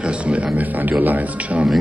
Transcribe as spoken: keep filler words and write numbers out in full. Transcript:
Personally, I may find your lies charming.